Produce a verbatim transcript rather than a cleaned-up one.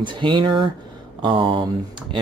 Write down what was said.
Container, um,